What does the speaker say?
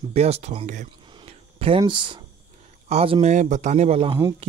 व्यस्त होंगे। फ्रेंड्स, आज मैं बताने वाला हूं कि।